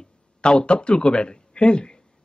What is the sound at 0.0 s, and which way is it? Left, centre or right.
A man's voice, left.